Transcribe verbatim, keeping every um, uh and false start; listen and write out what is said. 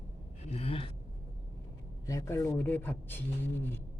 นะ แล้วก็โรยด้วยผักชี